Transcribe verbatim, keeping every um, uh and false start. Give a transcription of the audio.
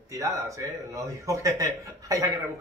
Tiradas, ¿eh? No digo que haya que rebuscar.